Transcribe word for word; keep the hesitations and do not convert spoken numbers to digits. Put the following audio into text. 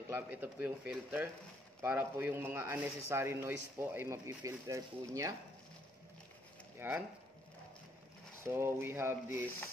Clamp. Ito po yung filter. Para po yung mga unnecessary noise po ay mapi-filter po niya. Yan. So we have this.